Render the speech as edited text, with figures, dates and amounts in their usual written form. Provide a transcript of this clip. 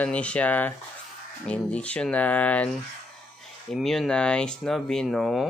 Ni siya injectionan, immunized, no, bino.